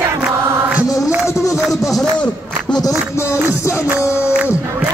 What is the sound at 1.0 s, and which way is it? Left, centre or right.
Music, left.